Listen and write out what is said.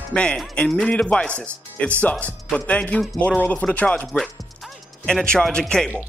Man, in many devices, it sucks. But thank you, Motorola, for the charger brick and the charger cable.